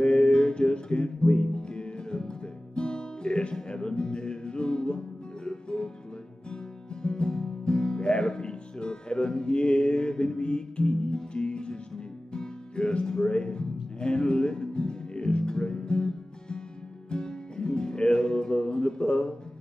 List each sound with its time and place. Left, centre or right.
0.0 s music: left